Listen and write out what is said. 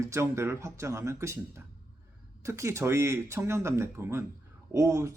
일정들을 확정하면 끝입니다. 특히 저희 청년답례품은 오후